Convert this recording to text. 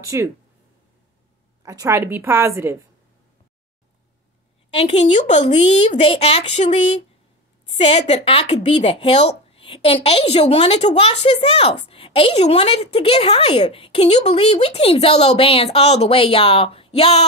You. I try to be positive. And can you believe they actually said that I could be the help? And Asia wanted to wash his house. Asia wanted to get hired. Can you believe we team Zolo Bands all the way, y'all? Y'all.